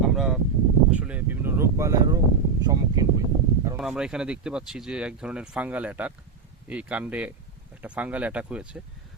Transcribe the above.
আমরা আসলে বিভিন্ন রোগ বালাইয়েরও সম্মুখীন হই। কারণ আমরা এখানে দেখতে পাচ্ছি যে এক ধরনের ফাঙ্গাল অ্যাটাক, এই কাণ্ডে একটা ফাঙ্গাল অ্যাটাক হয়েছে।